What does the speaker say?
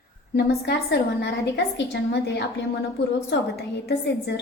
नमस्कार सर्वांना, राधिकास किचनमध्ये आपले मनपूर्वक स्वागत आहे. तसेच जर